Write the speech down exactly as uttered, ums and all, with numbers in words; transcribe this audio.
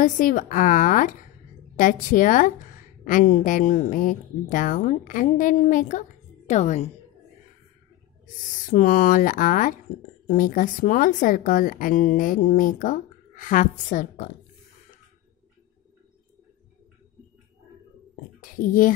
Cursive R, touch here and then make down and then make a turn. Small r, make a small circle and then make a half circle. ये।